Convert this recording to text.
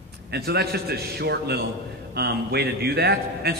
And so that's just a short little way to do that. And